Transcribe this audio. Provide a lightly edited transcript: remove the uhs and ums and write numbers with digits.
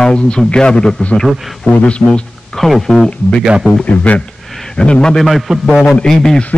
Thousands who gathered at the center for this most colorful Big Apple event. And in Monday Night Football on ABC.